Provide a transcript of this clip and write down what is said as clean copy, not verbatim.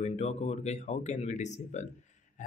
Going to talk about guys how can we disable.